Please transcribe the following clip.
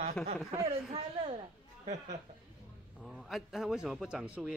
还有人猜乐了。哦，啊，那为什么不长树叶？